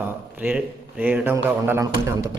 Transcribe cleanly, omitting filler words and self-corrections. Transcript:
ఫ్రీడమ్గా ఉండాలనుకుంటే అంత.